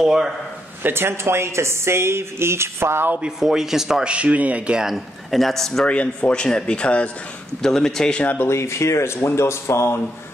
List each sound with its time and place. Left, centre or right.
0.0 s a man's voice: centre
0.8 s speech: right
3.2 s a man's voice: centre
4.1 s speech: right
4.7 s speech: centre
5.9 s speech: left
7.6 s speech: centre
8.4 s speech: left